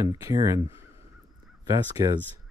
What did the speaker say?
Karen Vasquez.